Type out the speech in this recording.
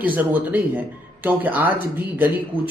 की जरूरत नहीं है, क्योंकि आज भी गली कूचों।